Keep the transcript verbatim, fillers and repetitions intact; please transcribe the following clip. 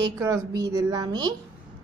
A cross B இது எல்லாமே.